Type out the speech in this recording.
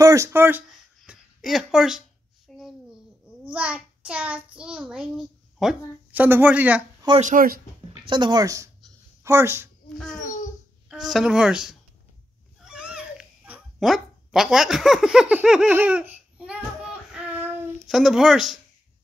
Horse, horse. Yeah, horse. What? Sound of horse, yeah. Horse, horse. Sound of horse. Horse. Sound of horse. What? Quack, quack. No, Sound of horse.